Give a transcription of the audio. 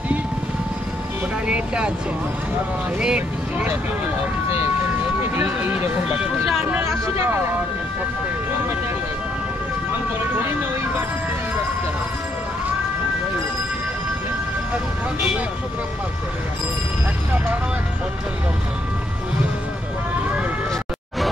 ওটা রেটটা আছে, রেট। এইরকম। ওটা আপনার 80 টাকা লাগবে। 100 গ্রাম। 112 100।